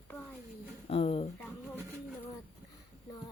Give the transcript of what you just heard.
Pai. Oh. Rang hompi no, no.